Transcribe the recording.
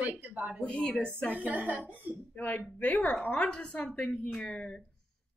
Think about it Wait a more. second. Like, they were onto something here.